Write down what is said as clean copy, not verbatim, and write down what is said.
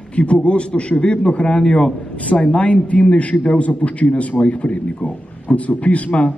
Ki pogosto še vedno hranijo vsaj najintimnejši del zapuščine svojih prednikov, kot so pisma.